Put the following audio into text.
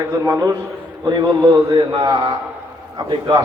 একজন মানুষ, উনি বলল যে না, আপনি একটু।